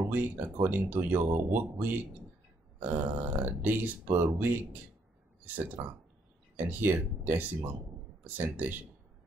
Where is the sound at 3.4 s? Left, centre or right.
Right.